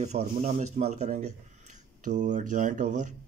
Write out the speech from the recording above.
Formula हम इस्तेमाल करेंगे, तो एडजॉइंट ओवर।